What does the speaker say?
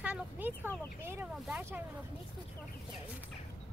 We gaan nog niet galopperen, want daar zijn we nog niet goed voor getraind.